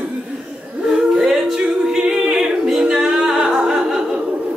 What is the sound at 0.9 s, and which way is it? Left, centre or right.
A capella, centre.